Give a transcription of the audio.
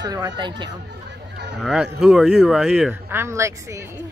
Really want to thank him. All right, who are you right here? I'm Lexi.